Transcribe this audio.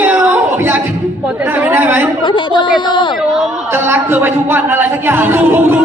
อยากได้ไหมได้ไหม Potato จะรักเธอไปทุกวันอะไรสักอย่าง ถูกถูกถูก.